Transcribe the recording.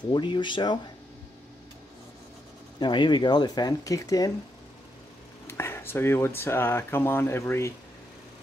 40 or so. Now here we go, the fan kicked in. So it would come on every